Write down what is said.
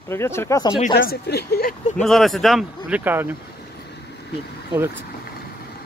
Привіт, Черкасам. Ми йдемо. Черкаси, привіт. Ми зараз йдемо в лікарню. Олекс.